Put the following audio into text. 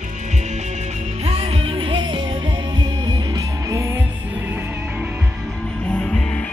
I'm here, baby, you can see.